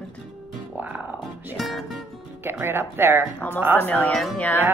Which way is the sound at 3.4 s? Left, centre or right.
Left.